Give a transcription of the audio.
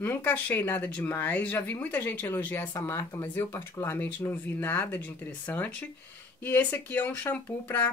Nunca achei nada demais. Já vi muita gente elogiar essa marca, mas eu particularmente não vi nada de interessante. E esse aqui é um shampoo para